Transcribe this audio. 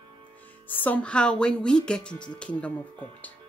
Somehow, when we get into the kingdom of God,